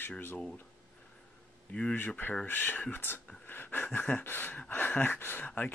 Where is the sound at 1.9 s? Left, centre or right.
Left.